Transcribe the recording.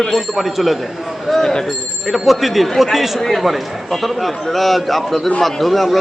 পর্যন্ত পানি চলে যায়। এটা প্রতিদিন, প্রতি শুক্রবারে। কথা বললেন। আপনারা আপনাদের মাধ্যমে আমরা।